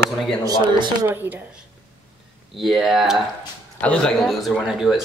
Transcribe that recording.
When I get in the water. So this is what he does. Yeah. I look like a loser when I do it.